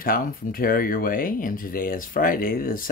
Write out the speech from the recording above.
Tom from Tarot Your Way, and today is Friday, the